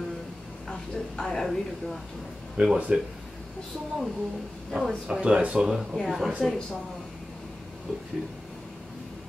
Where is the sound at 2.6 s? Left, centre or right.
Right.